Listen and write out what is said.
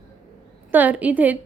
तर इथे.